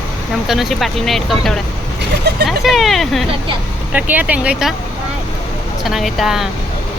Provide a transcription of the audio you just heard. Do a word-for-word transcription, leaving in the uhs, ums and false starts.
ನಮ್ಮ ಕನುಷಿ ಬಾಟ್ಲಿನೇ ಇಟ್ಕೊಬಿಟ್ಟವಳೆ. ಪ್ರಖ್ಯಾತ ಹೆಂಗೈತಾ? ಚೆನ್ನಾಗೈತಾ?